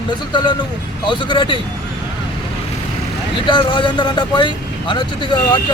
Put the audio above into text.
మెసులుతలే నువ్వు కౌశిక్ రెడ్డి. ఈటల రాజేందర్ అంటే పోయి అనుచిత వ్యాఖ్యలు.